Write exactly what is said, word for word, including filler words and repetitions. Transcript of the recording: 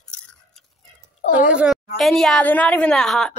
And yeah, they're not even that hot.